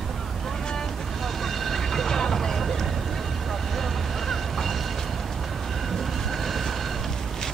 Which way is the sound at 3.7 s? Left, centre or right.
Centre.